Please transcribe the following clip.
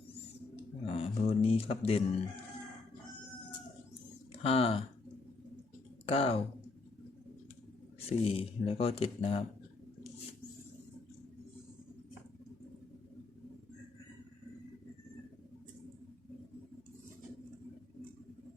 เบอร์นี้ครับเด่น 5 9 4 แล้วก็ 7 นะครับ